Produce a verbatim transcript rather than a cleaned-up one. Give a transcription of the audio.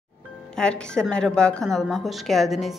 Herkese merhaba, kanalıma hoş geldiniz.